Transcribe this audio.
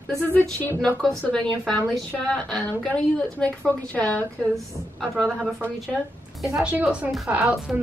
This is a cheap knockoff Sylvanian Families chair, and I'm gonna use it to make a froggy chair because I'd rather have a froggy chair. It's actually got some cutouts in